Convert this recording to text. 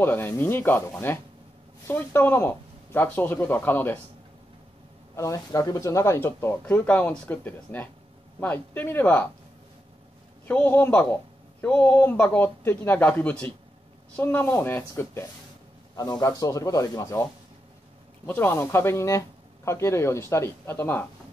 だね、ミニカーとかね、そういったものも額装することは可能です。額縁の中にちょっと空間を作ってですね、まあ言ってみれば、標本箱的な額縁、そんなものをね、作って、額装することができますよ。もちろん、壁にね、かけるようにしたり、あとまあ、